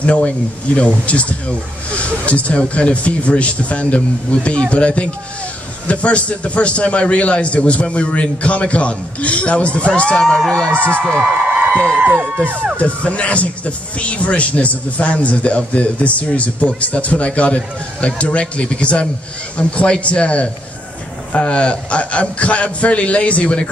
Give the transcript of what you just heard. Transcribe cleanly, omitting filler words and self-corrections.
Knowing, you know, just how kind of feverish the fandom will be. But I think the first time I realized it was when we were in Comic-Con. That was the first time I realized just the fanatic, the feverishness of the fans of this series of books. That's when I got it, like, directly, because I'm quite I'm fairly lazy when it